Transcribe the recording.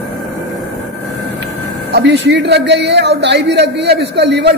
अब ये शीट रख गई है और डाई भी रख गई है। अब इसका लीवर।